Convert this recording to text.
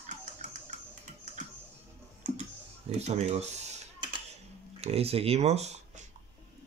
Listo, amigos. Ok, seguimos.